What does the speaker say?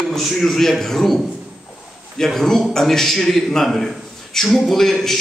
Євросоюзу як гру, а не щирі наміри. Чому були